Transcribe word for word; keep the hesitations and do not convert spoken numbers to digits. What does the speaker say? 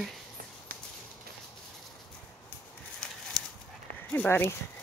Hey, buddy.